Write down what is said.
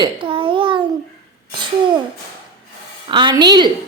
அணில்.